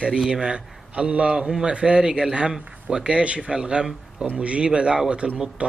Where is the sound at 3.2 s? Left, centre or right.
Right.